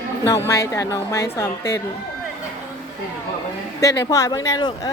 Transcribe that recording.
น้องไม้จ้ะน้องไม้ซ้อมเต้น เต้นให้พ่อเบิ่งได้ลูกเอ